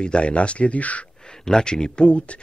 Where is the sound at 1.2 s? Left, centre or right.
Left.